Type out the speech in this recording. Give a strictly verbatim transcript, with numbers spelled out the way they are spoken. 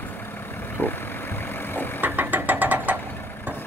So.